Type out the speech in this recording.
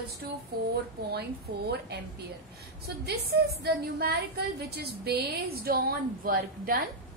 To 4.4 ampere. So this is the numerical which is based on work done.